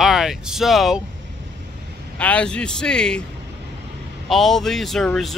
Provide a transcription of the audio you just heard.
All right, so as you see, all these are